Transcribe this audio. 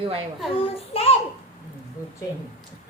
ไวว่ะ วุ้นเส้น วุ้นเส้น